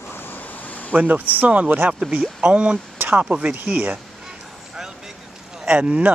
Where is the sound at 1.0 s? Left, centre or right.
Right.